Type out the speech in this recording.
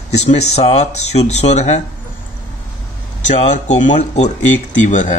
जिसमें 7 शुद्ध स्वर हैं, 4 कोमल और 1 तीव्र है।